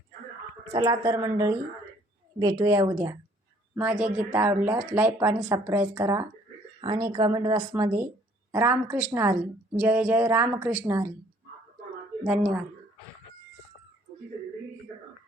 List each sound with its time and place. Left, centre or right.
0.7 s speech: centre
2.4 s speech: centre
12.2 s a woman's voice: centre